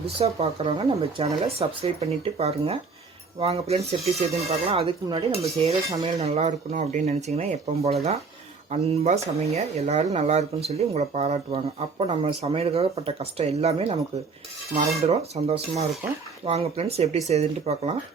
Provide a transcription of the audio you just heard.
புதுசாக பார்க்குறவங்க நம்ம சேனலை சப்ஸ்கிரைப் பண்ணிவிட்டு பாருங்கள். வாங்க ஃப்ரெண்ட்ஸ், எப்படி செய்யுதுன்னு பார்க்கலாம். அதுக்கு முன்னாடி நம்ம செய்கிற சமையல் நல்லா இருக்கணும் அப்படின்னு நினச்சிங்கன்னா எப்பவும் போல தான் அன்பாக சமைங்க. எல்லோரும் நல்லா இருக்குன்னு சொல்லி உங்களை பாராட்டுவாங்க. அப்போ நம்ம சமையலுக்காக பட்ட கஷ்டம் எல்லாமே நமக்கு மறந்துடும், சந்தோஷமாக இருக்கும். வாங்க ஃப்ரெண்ட்ஸ், எப்படி செய்யுதுன்ட்டு பார்க்கலாம்.